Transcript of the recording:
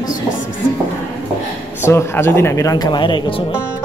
सो आजको दिन हामी राङ्खामा आइरहेको छौँ है।